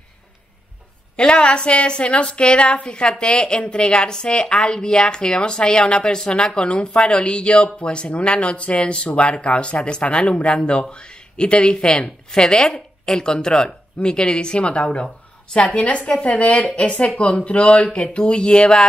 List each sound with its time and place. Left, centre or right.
1.1 s a woman's voice: left